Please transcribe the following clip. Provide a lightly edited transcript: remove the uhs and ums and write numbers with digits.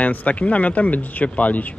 Z takim namiotem będziecie palić.